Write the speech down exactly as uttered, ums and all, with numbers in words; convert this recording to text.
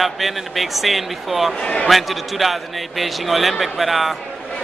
I've been in the big scene before, went to the two thousand eight Beijing Olympic, but uh,